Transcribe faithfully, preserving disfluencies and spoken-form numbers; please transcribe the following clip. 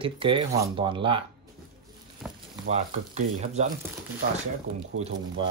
Thiết kế hoàn toàn lạ và cực kỳ hấp dẫn. Chúng ta sẽ cùng khui thùng và.